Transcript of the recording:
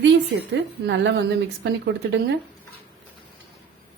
இதையும் சேர்த்து நல்லா வந்து மிக்ஸ் பண்ணி கொடுத்துடுங்க.